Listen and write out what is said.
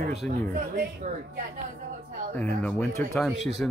Years and years. Yeah, no, it's a hotel. And in the wintertime, she's in.